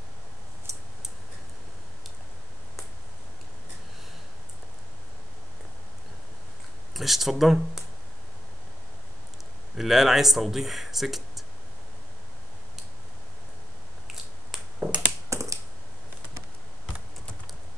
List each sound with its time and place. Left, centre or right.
6.9 s speech: centre
9.8 s speech: centre
14.8 s crushing: centre
15.2 s computer keyboard: right